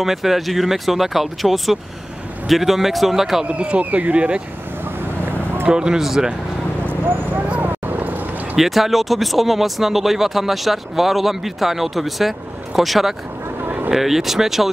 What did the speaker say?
Kilometrelerce yürümek zorunda kaldı. Çoğusu geri dönmek zorunda kaldı bu soğukta yürüyerek. Gördüğünüz üzere. Yeterli otobüs olmamasından dolayı vatandaşlar var olan bir tane otobüse koşarak yetişmeye çalışıyor.